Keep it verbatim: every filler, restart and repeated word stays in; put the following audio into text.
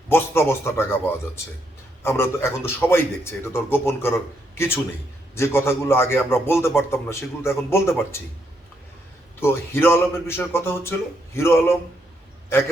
বস্তা বস্তা টাকা পাওয়া যাচ্ছে। আমরা তো এখন তো সবাই দেখছে, এটা তো আর গোপন করার কিছু নেই। যে কথাগুলো আগে আমরা বলতে পারতাম না, সেগুলো তো এখন বলতে পারছি। তো হিরো আলমের বিষয়ে কথা হচ্ছিল, হিরো আলম।